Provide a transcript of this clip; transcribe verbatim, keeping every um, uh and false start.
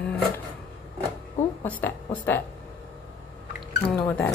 Ooh, what's that? What's that? I don't know what that